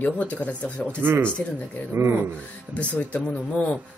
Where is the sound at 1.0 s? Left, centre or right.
Right.